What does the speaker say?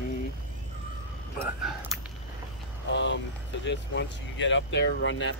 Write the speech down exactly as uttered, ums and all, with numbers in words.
But Um, so just once you get up there, run that.